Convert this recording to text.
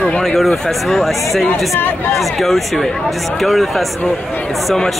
Want to go to a festival, I say you just go to it. Just go to the festival. It's so much.